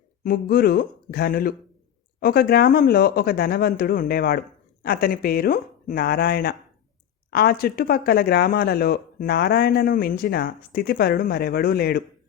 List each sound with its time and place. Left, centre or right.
0.3 s speech: left